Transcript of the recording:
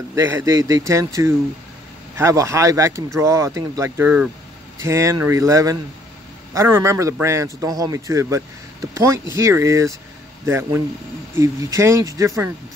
They tend to have a high vacuum draw. I think like they're 10 or 11. I don't remember the brand, so don't hold me to it. But the point here is that if you change different